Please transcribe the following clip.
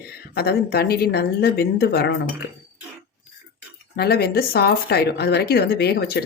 அதாவது இந்த தண்ணிலையும் நல்லா வெந்து வரணும். நமக்கு நல்லா வெந்து சாஃப்ட் ஆயிடும். அது வரைக்கும் இதை வந்து வேக வச்சு.